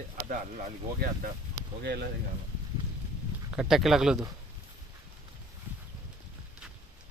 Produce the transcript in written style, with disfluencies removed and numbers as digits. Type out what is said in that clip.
ಅದ ಅಲ್ಲ, ಅಲ್ಲಿಗೆ ಹೋಗೇ ಅಡ್ಡ ಹೋಗೇ ಇಲ್ಲ ಈಗ. ಕಟ್ಟಕ್ಕೆ लागलोದು.